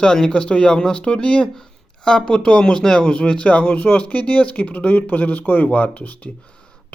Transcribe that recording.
Начальника стояв на столі, а потім з нього витягують жорсткий диск і продають по зразковій вартості.